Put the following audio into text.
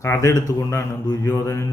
കഥ എടുത്തുകൊണ്ടാണ് ദുര്യോധനൻ.